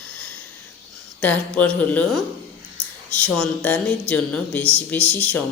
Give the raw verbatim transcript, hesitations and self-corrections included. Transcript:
তারপর হলো সন্তানের জন্য বেশি বেশি সময়।